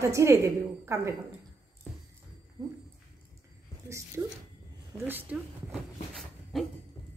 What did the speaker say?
ছিঁড়ে দেবে ও কামড়ে কামড়ে। দুষ্টু দুষ্টু।